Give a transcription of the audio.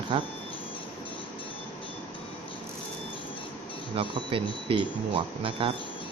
ครับ แล้วก็เป็นปีกหมวกนะครับ